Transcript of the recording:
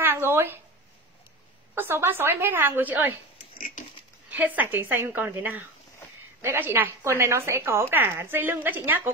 Hàng rồi. 636 em hết hàng rồi chị ơi. Hết sạch chính xanh không còn thế nào. Đây các chị này, quần này nó sẽ có cả dây lưng các chị nhá, có.